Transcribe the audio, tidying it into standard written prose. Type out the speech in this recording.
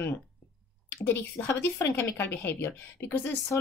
They have a different chemical behavior because there's